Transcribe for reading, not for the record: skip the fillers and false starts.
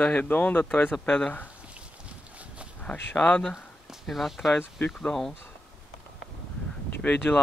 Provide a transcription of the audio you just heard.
Redonda, atrás a Pedra Rachada e lá atrás o Pico da Onça. A gente veio de lá.